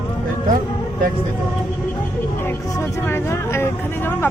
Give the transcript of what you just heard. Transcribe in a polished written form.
এইটার ট্যাক্স দিতে হবে। ট্যাক্স হচ্ছে মানে ধর এখানে যেমন।